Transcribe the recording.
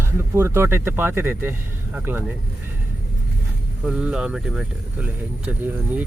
ಪೂರ ತೋಟ ಇತ್ತೆ ಪಾತಿರೈತೆ ಅಕ್ಲನೆ ಫುಲ್ ಆಮೆಟಿ ಮೆಟ್ ತುಲೆ ಎಂಚ ನೀಟ್.